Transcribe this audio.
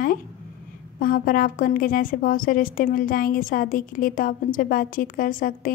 वहाँ पर आपको उनके जैसे बहुत से रिश्ते मिल जाएंगे शादी के लिए, तो आप उनसे बातचीत कर सकते हैं।